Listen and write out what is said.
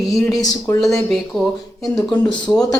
ಈಡೇರಿಸಿಕೊಳ್ಳಲೇಬೇಕು ಎಂದುಕೊಂಡು ಸೋತ.